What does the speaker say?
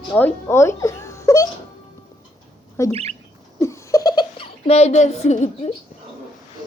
Oy oy. Hadi. Nereden sığdı?